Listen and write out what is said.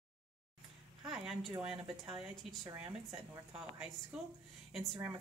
Hi, I'm Joanna Battaglia. I teach ceramics at North Tahoe High School. In Ceramics